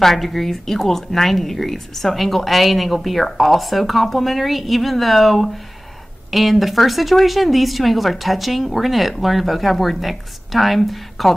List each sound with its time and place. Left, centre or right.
0.0 s speech: centre